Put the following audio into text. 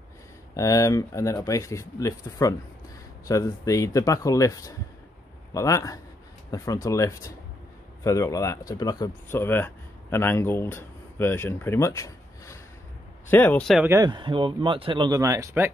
And then it'll basically lift the front. So the back will lift like that, the front will lift further up like that. So it'll be like a sort of an angled version pretty much. So yeah, we'll see how we go. It might take longer than I expect.